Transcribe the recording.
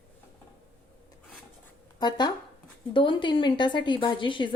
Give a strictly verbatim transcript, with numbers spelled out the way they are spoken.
आता दोन तीन मिनिटासाठी भाजी शिजत.